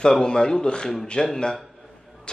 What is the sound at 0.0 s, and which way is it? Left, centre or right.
Speech, centre.